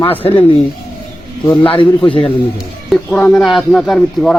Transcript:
মাছ খেলেন নি তো লারি বেরি পয়সা গেল নিচে। কোরআনের আয়াত মাতার ভিত্তি।